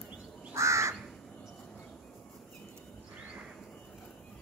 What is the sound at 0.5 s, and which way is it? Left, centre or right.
Crow, right.